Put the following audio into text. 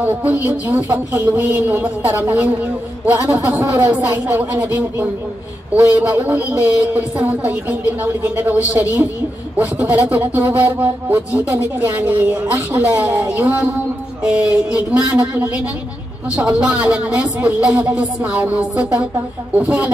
وكل ضيوفك حلوين ومحترمين، وأنا فخورة وسعيدة وأنا بينكم، وبقول كل سنة وأنتم طيبين بالمولد النبوي الشريف واحتفالات أكتوبر، ودي كانت يعني أحلى يوم يجمعنا كلنا، ما شاء الله على الناس كلها بتسمع ومنصته، وفعلا.